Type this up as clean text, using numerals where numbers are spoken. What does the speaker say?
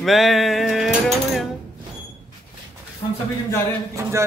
मैं रोया। हम सभी जिम जा रहे हैं, जिम जा।